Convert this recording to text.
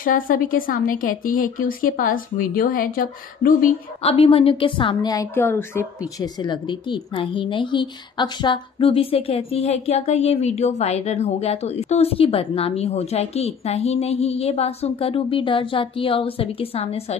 अक्षरा सभी के सामने कहती है कि उसके पास वीडियो है जब रूबी अभिमन्यु के सामने आई थी और उसे पीछे से लग रही थी। इतना ही नहीं, अक्षरा रूबी से कहती है कि अगर ये वीडियो वायरल हो गया तो उसकी बदनामी हो जाएगी। इतना ही नहीं, ये बात सुनकर रूबी डर जाती है और वो सभी के सामने सच।